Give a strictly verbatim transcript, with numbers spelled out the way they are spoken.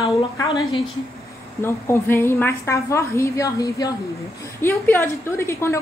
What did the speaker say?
O local, né, gente? Não convém, mas tava horrível, horrível, horrível. E o pior de tudo é que quando eu